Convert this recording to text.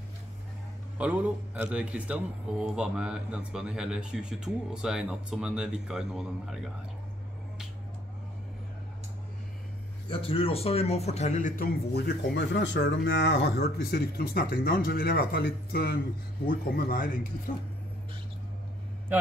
Hallo, hallo. Jeg heter Christian og var med i dansebandet i hele 2022, og så er jeg innatt som en vikar nå den helga her. Jeg tror også vi må fortelle litt om hvor vi kommer fra. Sjøl om jeg har hørt visse rykter om Snertingdalen, så vil jeg vite litt hvor kommer hver enkelt fra. Ja,